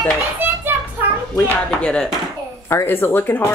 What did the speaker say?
That we had to get it. All right, is it looking hard?